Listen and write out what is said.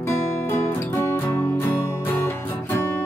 (no speech)